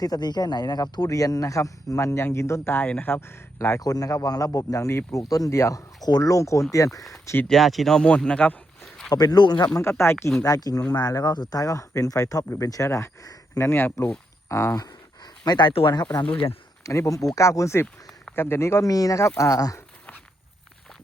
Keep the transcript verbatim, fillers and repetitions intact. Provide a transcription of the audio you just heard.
ทฤษฎีแค่ไหนนะครับ ทุเรียนนะครับ มันยังยืนต้นตายนะครับ หลายคนนะครับวางระบบอย่างดีปลูกต้นเดียว โคนโล่งโคนเตียน ฉีดยาฉีดฮอร์โมนนะครับ พอเป็นลูกนะครับ มันก็ตายกิ่งตายกิ่งลงมา แล้วก็สุดท้ายก็เป็นไฟท็อปหรือเป็นเชื้อราดังนั้นเนี่ยปลูกอ่า ไม่ตายตัวนะครับทำทุเรียน อันนี้ผมปลูกเก้าคูณสิบครับเดี๋ยวนี้ก็มีนะครับอ่า